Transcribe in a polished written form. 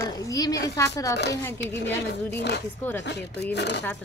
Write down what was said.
ये मेरे साथ रहते हैं क्योंकि मेरा मजबूरी है, किसको रखे, तो ये मेरे साथ।